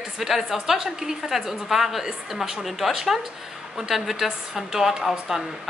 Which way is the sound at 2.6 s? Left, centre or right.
Centre.